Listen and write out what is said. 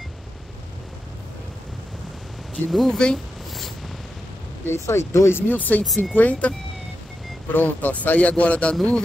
De nuvem. E é isso aí, 2150. Pronto, ó, saí agora da nuvem.